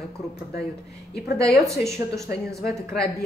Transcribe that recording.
Икру продают. И продается еще то, что они называют икра.